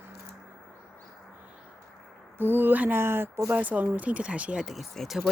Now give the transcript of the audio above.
무 하나 뽑아서 오늘 생채 다시 해야 되겠어요. 저번.